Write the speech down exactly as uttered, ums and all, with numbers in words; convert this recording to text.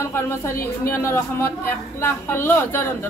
কৰ্মচাৰী ইউনিয়নৰ অসমত এক লাখ ষোল্ল হাজাৰ।